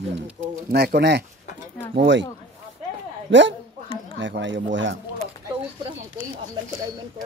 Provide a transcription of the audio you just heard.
ណែកូនណែមួយលឿនណែកូនឯងយកមួយហ្នឹង ទូព្រះអង្គអត់មានប្តីមានកូន។